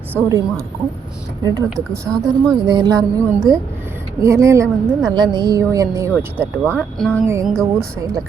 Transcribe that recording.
சௌகரியமாக இருக்கும் இடுறதுக்கு. சாதாரணமாக இதை எல்லாருமே வந்து இலையில வந்து நல்லா நெய்யோ எண்ணெயோ வச்சு தட்டுவாள். நாங்கள் எங்கள் ஊர் சைடில்.